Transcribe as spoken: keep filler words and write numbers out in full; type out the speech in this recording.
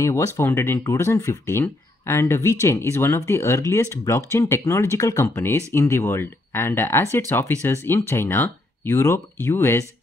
Was founded in two thousand fifteen and VeChain is one of the earliest blockchain technological companies in the world and has its offices in China, Europe, U S,